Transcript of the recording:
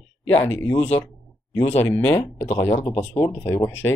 يعني user ما اتغير له password فيروح شايل.